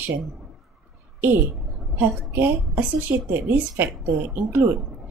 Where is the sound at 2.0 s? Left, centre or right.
Right.